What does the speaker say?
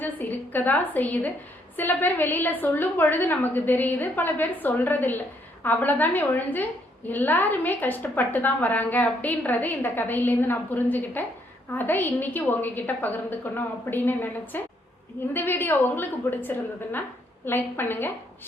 இருக்கதான் செய்யுது. சில பேர் வெளியில சொல்லும் பொழுது நமக்கு தெரியுது, பல பேர் சொல்றதில்லை. அவ்வளோதானே ஒழிஞ்சு எல்லாருமே கஷ்டப்பட்டு தான் வராங்க அப்படின்றது இந்த கதையிலேருந்து நான் புரிஞ்சுக்கிட்டேன். அதை இன்னைக்கு உங்ககிட்ட பகிர்ந்துக்கணும் அப்படின்னு நினச்சேன். இந்த வீடியோ உங்களுக்கு பிடிச்சிருந்ததுன்னா லைக் பண்ணுங்க.